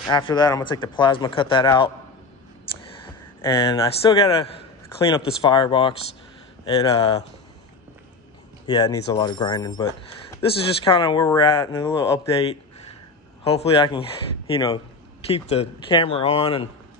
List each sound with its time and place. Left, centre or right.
0.1 s speech: centre
3.1 s a man's voice: centre
8.6 s speech: centre